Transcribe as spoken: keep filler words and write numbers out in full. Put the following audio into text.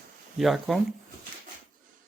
Як вам?